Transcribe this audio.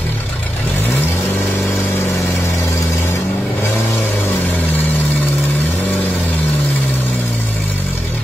(no speech)